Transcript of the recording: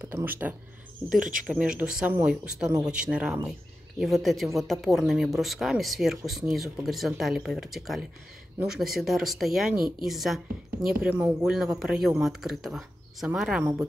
Потому что дырочка между самой установочной рамой и вот этими вот опорными брусками сверху, снизу, по горизонтали, по вертикали, нужно всегда расстояние из-за непрямоугольного проема открытого. Сама рама будет.